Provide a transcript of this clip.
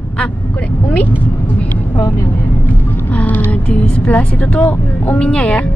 Ah, kore umi? Ah, di sebelah situ tuh uminya ya.